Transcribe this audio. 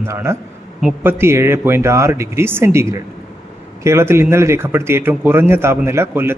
എന്നാണ്, 37.6 degree centigrade. കേരളത്തിൽ ഇന്നലെ രേഖപ്പെടുത്തിയ ഏറ്റവും കുറഞ്ഞ താപനില കൊല്ലത്ത്.